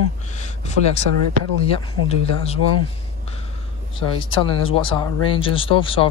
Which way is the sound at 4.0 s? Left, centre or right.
Centre.